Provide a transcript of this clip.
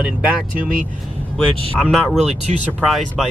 Back to me, which I'm not really too surprised by.